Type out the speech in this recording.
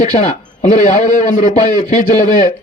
ಶಿಕ್ಷಣ ಅಂದ್ರೆ ಯಾವುದೇ ಒಂದು ರೂಪಾಯಿ ಫೀಸ್ ಇಲ್ಲದೆ.